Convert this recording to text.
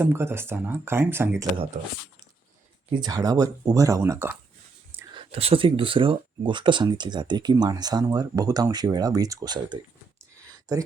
चमकत असताना कायम सांगितलं जातं की झाडावर उभं राहू नका. तसंच एक दुसरं गोष्ट सांगितली जाते की माणसांवर बहुतांशी वेळा वीज कोसळते. तर.